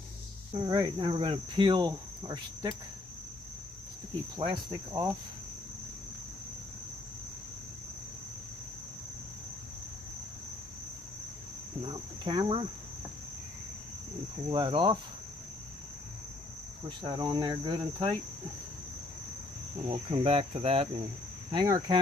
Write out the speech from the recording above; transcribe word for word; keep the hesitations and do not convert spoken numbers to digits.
All right, now we're gonna peel our stick, sticky plastic off. Mount the camera and pull that off. Push that on there good and tight. And we'll come back to that and hang our camera.